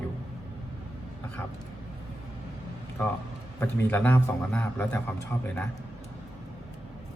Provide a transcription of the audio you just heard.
อยู่ นะครับ ก็มันจะมีระนาบสองระนาบแล้วแต่ความชอบเลยนะ